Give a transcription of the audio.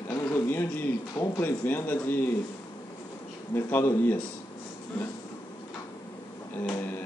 Era um joguinho de compra e venda de mercadorias, né?